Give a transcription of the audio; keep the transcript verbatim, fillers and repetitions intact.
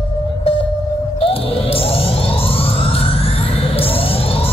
(no speech)